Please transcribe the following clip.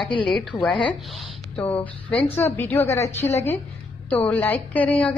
Late हुआ है। तो फ्रेंड्स, वीडियो अगर अच्छी लगे तो लाइक करें।